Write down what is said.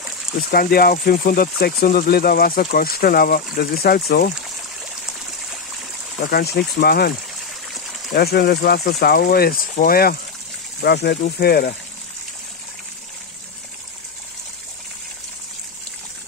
Das kann dir auch 500, 600 Liter Wasser kosten, aber das ist halt so. Da kannst du nichts machen. Erst wenn das Wasser sauber ist, vorher brauchst du nicht aufhören.